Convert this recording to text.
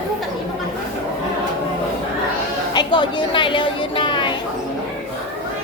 ไอโกะยืนหน่อยเร็วยืนหน่อย